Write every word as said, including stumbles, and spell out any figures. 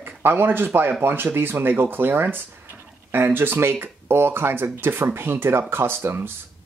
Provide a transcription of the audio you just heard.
I wanna just buy a bunch of these when they go clearance and just make all kinds of different painted up customs.